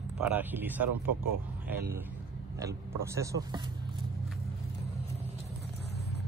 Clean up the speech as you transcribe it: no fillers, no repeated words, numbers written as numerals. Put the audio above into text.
Para agilizar un poco el proceso.